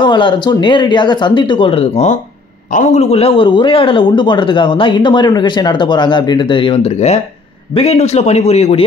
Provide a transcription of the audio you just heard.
லாரன்ஸும் நேரடியாக சந்தித்துக் கொள்றதுக்கும் அவங்களுக்குள்ள ஒரு உரையாடலை உண்டு பண்றதுக்காக தான் இந்த மாதிரி ஒரு நிகழ்ச்சியை நடத்த போறாங்க அப்படின்றது தெரிய வந்திருக்கு. பிகைண்ட் நியூஸ்ல பணிபுரியக்கூடிய